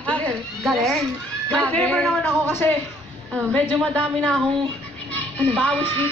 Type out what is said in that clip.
Galing. May favor naman ako kasi medyo madami na akong pawis dito.